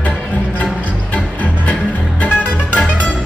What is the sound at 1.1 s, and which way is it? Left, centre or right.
Music, left.